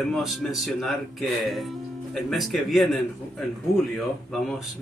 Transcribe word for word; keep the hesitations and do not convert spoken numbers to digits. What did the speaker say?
Queremos mencionar que el mes que viene, en, en julio, vamos.